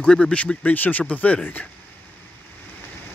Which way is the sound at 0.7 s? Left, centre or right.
Left.